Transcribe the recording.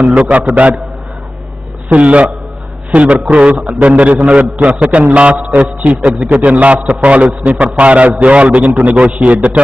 Look after that, Silver Crows. Then there is another second last is Chief Executive, and last of all is Sniffer Fire as they all begin to negotiate the turn.